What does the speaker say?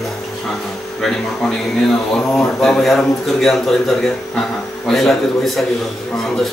ಹಾಂ ಹಾಂ ರೆಡಿ ಮಾಡ್ಕೊಂಡು ಈಗ ಇನ್ನೇನು ಬಾಬಾ ಯಾರೋ ಮುದುಕರಿಗೆ ಅಂತವ್ರು ಇಂಥವ್ರಿಗೆ ಹಾಂ ಹಾಂ ವಯಸ್ಸಾಗಿರೋ ಸಂತೋಷ.